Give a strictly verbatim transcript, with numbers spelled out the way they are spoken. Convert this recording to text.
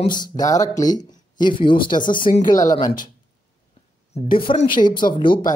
Directly if used as a single element. Different shapes of loop.